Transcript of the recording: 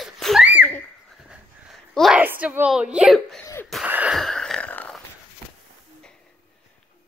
Last of all, you.